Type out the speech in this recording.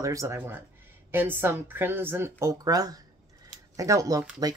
That I want. And some crimson ochre. I don't look like